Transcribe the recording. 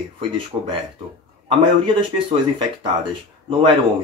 Foi descoberto. A maioria das pessoas infectadas não eram